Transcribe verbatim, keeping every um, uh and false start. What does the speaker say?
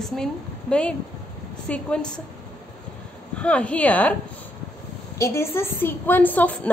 Mean by sequence? Huh, here it is a sequence of.